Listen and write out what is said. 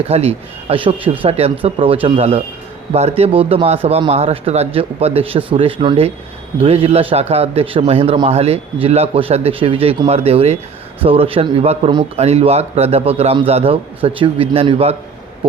खाली अशोक शिरसाट यांचं प्रवचन झालं. भारतीय बौद्ध महासभा महाराष्ट्र राज्य उपाध्यक्ष सुरेश लोंढे, धुळे जिल्हा शाखा अध्यक्ष महेंद्र महाले, जिल्हा कोषाध्यक्ष विजयकुमार देवरे, संरक्षण विभाग प्रमुख अनिल वाघ, प्राध्यापक राम जाधव, सचिव विज्ञान विभाग.